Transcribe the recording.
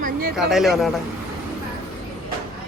കടയിൽ വന്നാടെ.